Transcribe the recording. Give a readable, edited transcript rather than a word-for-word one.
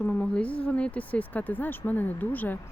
Ми могли зізвонитися і сказати: "Знаєш, в мене не дуже.